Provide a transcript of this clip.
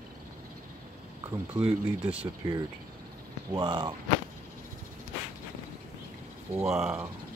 Completely disappeared. Wow. Wow.